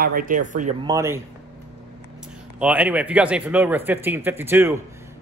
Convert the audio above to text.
Right there for your money. Anyway, if you guys ain't familiar with 1552,